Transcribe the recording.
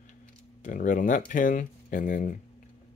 Then red on that pin, and then